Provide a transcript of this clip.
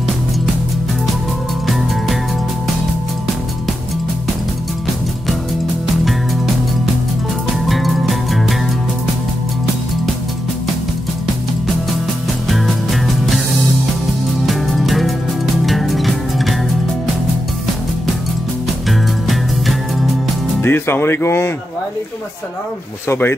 जी अस्सलाम वालेकुम। वालेकुम अस्सलाम। मुस्तफ़ा भाई।